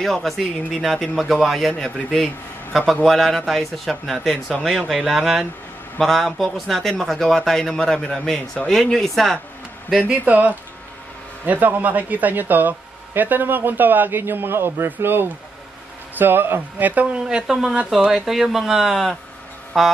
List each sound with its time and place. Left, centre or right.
0.0 s a man's voice: centre
10.0 s a man's voice: right; by 19.9 s centre